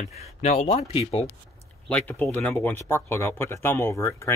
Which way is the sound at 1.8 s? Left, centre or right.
Centre.